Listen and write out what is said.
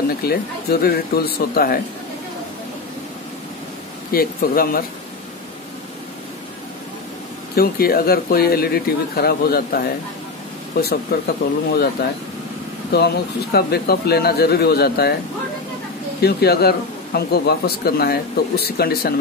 करने के लिए जरूरी टूल्स होता है कि एक प्रोग्रामर, क्योंकि अगर कोई LED TV खराब हो जाता है, कोई सॉफ्टवेयर का प्रॉब्लम हो जाता है, तो हम उसका बैकअप लेना जरूरी हो जाता है, क्योंकि अगर हमको वापस करना है तो उसी कंडीशन में।